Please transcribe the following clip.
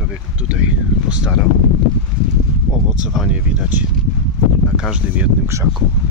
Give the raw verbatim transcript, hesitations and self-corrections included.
Człowiek tutaj postarał. Owocowanie widać na każdym jednym krzaku.